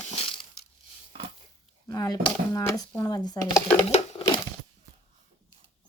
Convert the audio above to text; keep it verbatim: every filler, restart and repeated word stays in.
നാല് നാല് സ്പൂൺ പഞ്ചസാര എടുത്തിട്ടുണ്ട്.